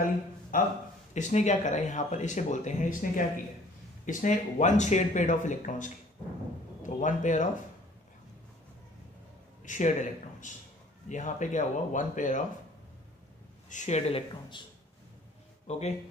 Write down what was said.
अब इसने क्या करा, यहाँ पर इसे बोलते हैं, इसने क्या किया, इसने one shared pair of electrons की, तो one pair of shared electrons, यहाँ पे क्या हुआ, one pair of shared electrons, okay.